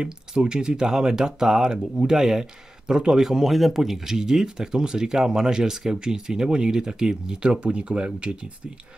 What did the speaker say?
Z toho účetnictví taháme data nebo údaje proto, abychom mohli ten podnik řídit, tak tomu se říká manažerské účetnictví nebo někdy taky vnitropodnikové účetnictví.